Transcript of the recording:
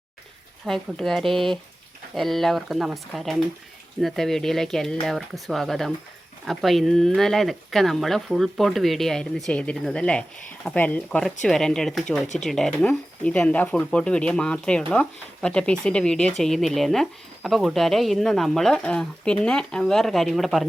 Hi കൂട്ടുകാരെ, എല്ലാവർക്കും നമസ്കാരം. ഇന്നത്തെ വീഡിയോയിലേക്ക് എല്ലാവർക്കും സ്വാഗതം. അപ്പോൾ ഇന്നലെ ഒക്കെ നമ്മൾ full pot video ആയിരുന്നു ചെയ്തിരുന്നത് അല്ലേ? അപ്പോൾ കുറച്ച് പേര് എന്റെ അടുത്ത് ചോദിച്ചിട്ടുണ്ടായിരുന്നു, ഇതെന്താ full pot video മാത്രമേ ഉള്ളൂ, ഒറ്റ പീസിന്റെ വീഡിയോ ചെയ്യുന്നില്ലേന്ന്. അപ്പോൾ കൂട്ടുകാരെ, ഇന്ന് നമ്മൾ പിന്നെ വേറൊരു കാര്യം കൂടെ പറഞ്ഞു.